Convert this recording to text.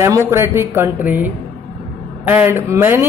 Democratic country and many.